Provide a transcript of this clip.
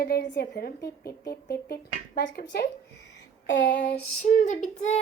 Yapıyorum. Pip pip pip pip pip. Başka bir şey. Şimdi bir de